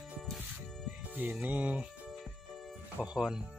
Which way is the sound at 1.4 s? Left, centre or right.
Centre.